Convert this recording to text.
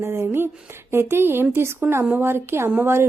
నేనైతే ఏం తీసుకున్న అమ్మవారికి అమ్మవారి.